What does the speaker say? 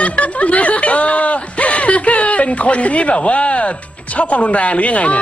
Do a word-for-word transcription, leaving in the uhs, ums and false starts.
เออ เป็นคนที่แบบว่าชอบความรุนแรงหรือยังไงเนี่ย